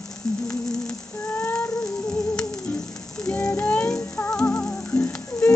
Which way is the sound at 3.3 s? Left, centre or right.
Left.